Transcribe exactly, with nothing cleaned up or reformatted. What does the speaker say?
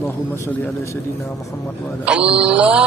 Allahumma sholli ala sayyidina Muhammad wa ala.